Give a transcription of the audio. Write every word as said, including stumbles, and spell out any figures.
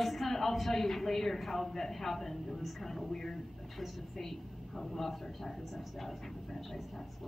It's kind of, I'll tell you later how that happened. It was kind of a weird twist of fate, how we lost our tax exempt status with the Franchise Tax Board.